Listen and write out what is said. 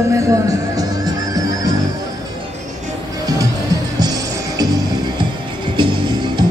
उमेदवार।